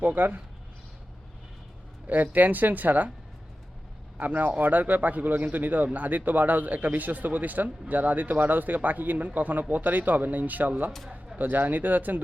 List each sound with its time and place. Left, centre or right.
0.0 s a man's voice: right
2.0 s a man's voice: right
4.2 s a man's voice: right